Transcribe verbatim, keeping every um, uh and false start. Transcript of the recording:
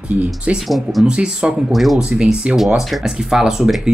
Que não sei se não sei se só concorreu ou se venceu o Oscar, mas que fala sobre a crise.